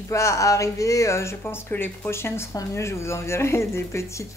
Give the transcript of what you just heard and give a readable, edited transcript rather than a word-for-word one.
Pas arrivée. Je pense que les prochaines seront mieux. Je vous enverrai des petites.